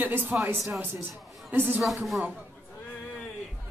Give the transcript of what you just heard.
Get this party started. This is rock and roll.